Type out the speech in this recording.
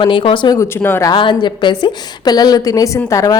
నీకోసమే కూర్చున్నావు రా అని చెప్పేసి పిల్లలు తినేసిన తర్వాత.